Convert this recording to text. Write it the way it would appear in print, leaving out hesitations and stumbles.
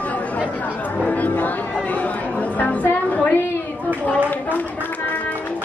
掌声鼓励，祝福，也恭喜他们。